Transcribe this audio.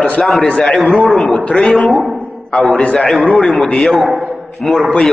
اسلام رضاعي ورور مو ترې مو او رضاعي ورور مو دی یو مور په.